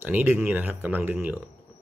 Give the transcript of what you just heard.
อันนี้ดึงอยู่นะครับกำลังดึงอยู่